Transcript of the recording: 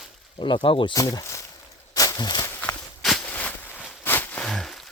올라가고 있습니다.